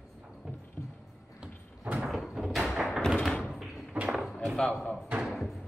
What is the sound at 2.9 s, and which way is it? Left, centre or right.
Thump, centre.